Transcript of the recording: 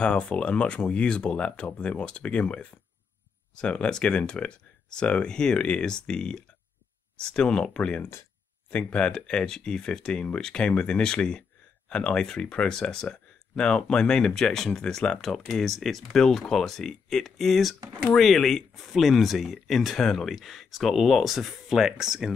Powerful and much more usable laptop than it was to begin with. So let's get into it. So here is the still not brilliant ThinkPad Edge E15, which came with initially an i3 processor. Now, my main objection to this laptop is its build quality. It is really flimsy internally. It's got lots of flex in